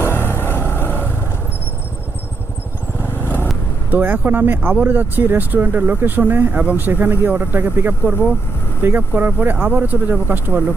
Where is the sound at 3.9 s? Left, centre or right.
Right.